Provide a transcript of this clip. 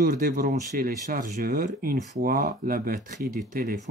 Débrancher les chargeurs une fois la batterie du téléphone.